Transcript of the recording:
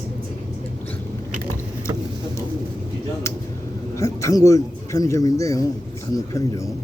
단골 편의점인데요. 단골 편의점.